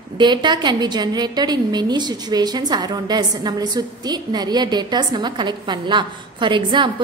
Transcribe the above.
Data can be generated in many situations around us. நம்மளை சுற்றி நிறைய டேட்டாஸ் நம்ம கலெக்ட் பண்ணலாம். For example,